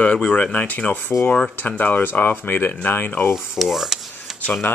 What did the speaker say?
We were at $19.04, $10 off made it $9.04. So